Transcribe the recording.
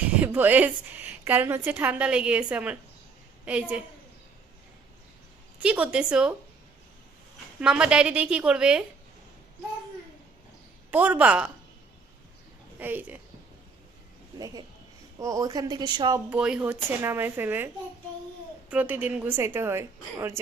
Voice, কারণ হচ্ছে ঠান্ডা লেগে গেছে আমার। এই যে কি করতেছো মামা, ডায়েরি দিয়ে কি করবে? পড়বা? এই যে দেখে ও ওখান থেকে সব বই হচ্ছে নামায় ফেলে, প্রতিদিন গুছাইতে হয় ওর।